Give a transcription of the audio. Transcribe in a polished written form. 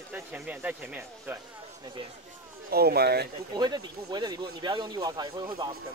在前面，在前面，对，那边。 Oh my！不会在底部，不会在底部，你不要用力挖开，会把它。